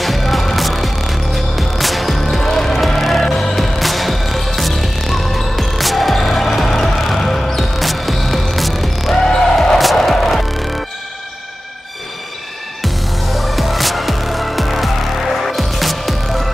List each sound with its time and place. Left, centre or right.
0.0 s music: centre
9.1 s music: centre
9.8 s music: centre
12.8 s music: centre